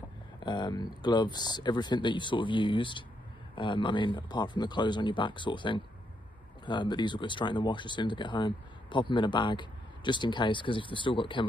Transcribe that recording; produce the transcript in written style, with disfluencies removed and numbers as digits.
Gloves, everything that you've sort of used. I mean, apart from the clothes on your back sort of thing. But these will go straight in the wash as soon as I get home. Pop them in a bag, just in case, because if they've still got chemicals.